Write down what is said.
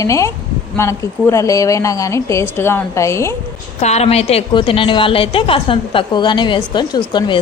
మనకి కూరలు ఏవైనా కానీ టేస్ట్గా ఉంటాయి. కారం అయితే ఎక్కువ తినని వాళ్ళైతే కాస్తంత తక్కువగానే వేసుకొని చూసుకొని.